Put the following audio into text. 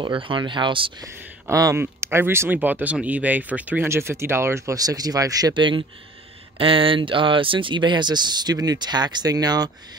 Or haunted house. I recently bought this on eBay for $350 plus $65 shipping. And since eBay has this stupid new tax thing now,